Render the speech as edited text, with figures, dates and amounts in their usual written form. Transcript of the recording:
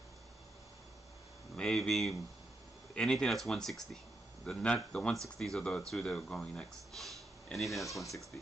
Maybe anything that's 160. The 160s are the two that are going next. Anything that's 160.